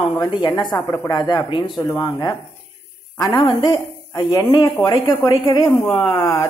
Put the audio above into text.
அவங்க வந்து எண்ணெய் சாப்பிடக்கூடாது அப்படின்னு சொல்லுவாங்க. ஆனால் வந்து எண்ணெயை குறைக்க குறைக்கவே.